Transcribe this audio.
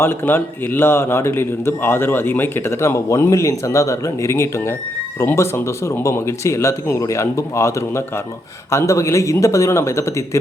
நாளுக்கு நாள் எல்லா நாடுகளிலிருந்தும் ஆதரவு அதிகமாகி கிட்டத்தட்ட நம்ம 1 மில்லியன் சந்தாதாரர்களை நெருங்கிட்டோங்க. ரொம்ப சந்தோஷம், ரொம்ப மகிழ்ச்சி. எல்லாத்துக்கும் உங்களுடைய அன்பும் ஆதரவும் தான் காரணம். அந்த வகையில் இந்த பதிவில் நம்ம எதை பற்றி